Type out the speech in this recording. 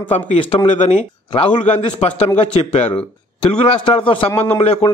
తమకు ఇష్టం లేదని రాహుల్ గాంధీ స్పష్టంగా చెప్పారు. తెలుగు రాష్ట్రాలతో సంబంధం లేకుండా.